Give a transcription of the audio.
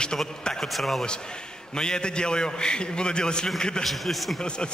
Что вот так вот сорвалось. Но я это делаю и буду делать с Ленкой даже если у нас.